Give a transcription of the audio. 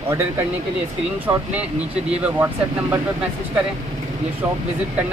Order करने के लिए स्क्रीनशॉट लें, नीचे दिए हुए व्हाट्सएप नंबर पर मैसेज करें। ये शॉप विजिट करना।